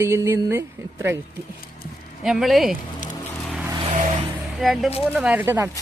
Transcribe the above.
നിന്ന് ഇത്ര കിട്ടി. നമ്മൾ 2-3 മരട്.